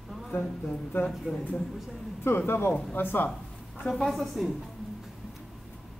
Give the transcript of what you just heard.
Tá bom, olha só. Se eu faço assim.